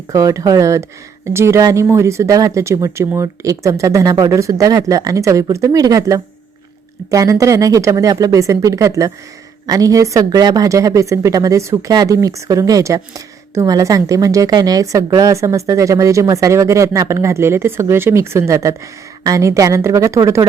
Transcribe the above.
तिखट, हळद, जिरं आणि मोहरीसुद्धा घातलं चिमूट चिमूट. एक चमचा धना पावडरसुद्धा घातलं आणि चवीपुरतं मीठ घातलं. त्यानंतर आहे ना ह्याच्यामध्ये आपलं बेसन पीठ घातलं आणि हे सगळ्या भाज्या ह्या बेसन पिठामध्ये सुक्या आधी मिक्स करून घ्यायच्या. तुम्हाला सांगते म्हणजे काय नाही, सगळं असं मस्त त्याच्यामध्ये जे मसाले वगैरे आहेत ना आपण घातलेले ते सगळे असे मिक्स होऊन जातात. आणि त्यानंतर बघा थोडं थोडं.